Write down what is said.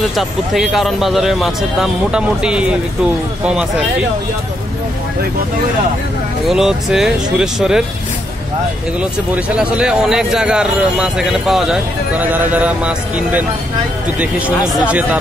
চাঁদপুর থেকে কারণ বাজারের মাছের দাম মোটামুটি একটু কম আছে আর কি। এগুলো হচ্ছে সুরেশ্বরের, এগুলো হচ্ছে বরিশাল। আসলে অনেক জায়গার মাছ এখানে পাওয়া যায়। আপনারা যারা যারা মাছ কিনবেন একটু দেখে শুনে বুঝে।